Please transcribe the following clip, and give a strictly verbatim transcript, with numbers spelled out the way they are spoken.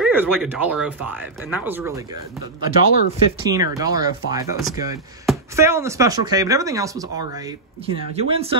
Cheerios were like a dollar oh five, and that was really good. A dollar fifteen or a dollar oh five, that was good. Fail on the Special K, but everything else was all right. You know, you win some.